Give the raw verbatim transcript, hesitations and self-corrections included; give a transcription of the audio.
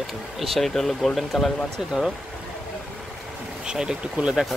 এই শাড়িটা হলো গোল্ডেন কালারের মাঝে। ধরো শাড়িটা একটু খুলে দেখা।